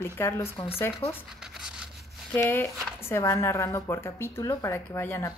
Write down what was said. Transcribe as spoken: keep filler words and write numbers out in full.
Aplicar los consejos que se van narrando por capítulo para que vayan.